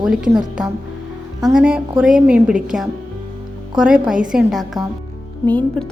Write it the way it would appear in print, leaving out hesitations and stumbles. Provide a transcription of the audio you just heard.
ജോലിക്ക് നിർത്താം. അങ്ങനെ കുറേ മീൻ പിടിക്കാം, കുറേ പൈസ ഉണ്ടാക്കാം. മീൻപിടുത്തം.